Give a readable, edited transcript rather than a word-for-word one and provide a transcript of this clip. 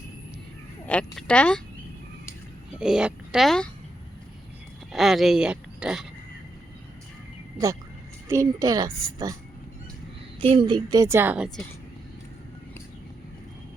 একটা, এই একটা আর এই একটা। দেখো তিনটে রাস্তা, তিন দিক দিয়ে যাওয়া যায়।